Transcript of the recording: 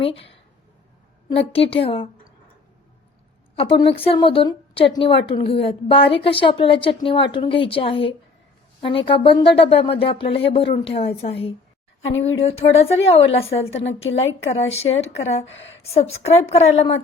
नक्की ठेवा. आपण मिक्सरमधून चटणी वाटून घेऊयात. बारीक अशी आपल्याला चटणी वाटून घ्यायची आहे आणि एका बंद डब्यामध्ये आपल्याला हे भरून ठेवायचं आहे. आणि व्हिडिओ थोडा जरी आवडला असेल तर नक्की लाईक करा, शेअर करा, सबस्क्राईब करायला मात्र.